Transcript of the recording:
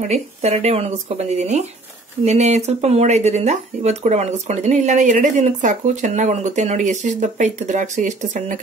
ನೋಡಿ, ತರಡೆ ಒಣಗಿಸ್ಕೊ ಬಂದಿದ್ದೀನಿ. ನಿನ್ನೆ ಸ್ವಲ್ಪ ಮೋಡ ಇದ್ದರಿಂದ ಇವತ್ತು ಕೂಡ ಒಣಗಿಸ್ಕೊಂಡಿದ್ದೀನಿ. ಇಲ್ಲಾಂದ್ರೆ ಎರಡೇ ದಿನಕ್ಕೆ ಸಾಕು, ಚೆನ್ನಾಗಿ ಒಣಗುತ್ತೆ. ನೋಡಿ ಎಷ್ಟೆಷ್ಟು ದಪ್ಪ ಇತ್ತು ದ್ರಾಕ್ಷಿ, ಎಷ್ಟು ಸಣ್ಣ.